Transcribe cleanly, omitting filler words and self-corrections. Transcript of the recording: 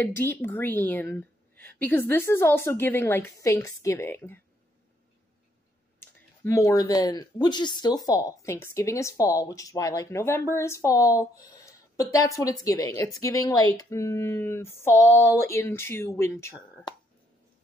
A deep green, because this is also giving like Thanksgiving more than, which is still fall. Thanksgiving is fall, which is why like November is fall, but that's what it's giving. It's giving like fall into winter.